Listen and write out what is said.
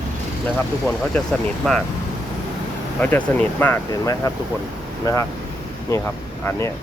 นะครับ ทุกคนเขาจะสนิทมาก เขาจะสนิทมากเห็นไหมครับ ทุกคนนะครับ นี่ครับ อันเนี้ย